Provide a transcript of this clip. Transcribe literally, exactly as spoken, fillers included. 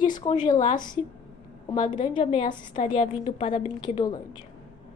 Descongelasse, uma grande ameaça estaria vindo para Brinquedolândia.